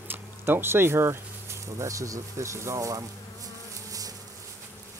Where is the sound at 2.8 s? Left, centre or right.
Right.